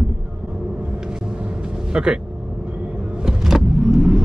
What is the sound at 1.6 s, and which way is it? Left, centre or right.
Vehicle, centre.